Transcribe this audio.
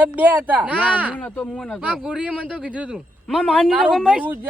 બે હતા. ના, હું નતો, હું નતો. માં ગુરુએ મને તો કીધું તું. માં માની તો ભાઈ. તારો ગુરુ.